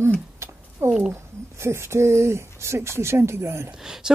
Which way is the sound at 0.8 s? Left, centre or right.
Right.